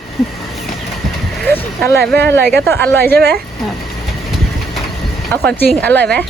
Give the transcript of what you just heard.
อร่อยไม่อร่อยก็ต้องอร่อยใช่ไหม เอาความจริงอร่อยไหม?